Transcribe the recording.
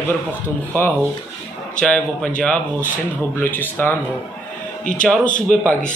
खैबर पख्तूनख्वा हो, चाहे वो पंजाब हो, सिंध हो, बलूचिस्तान हो, ये चारों सूबे पाकिस्तान।